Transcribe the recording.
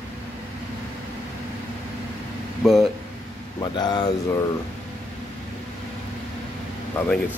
But my dies are, I think it's